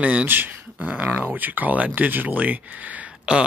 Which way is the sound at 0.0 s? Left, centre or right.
Right.